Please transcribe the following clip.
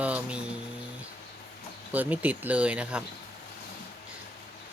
ก็มี เปิดไม่ติดเลยนะครับ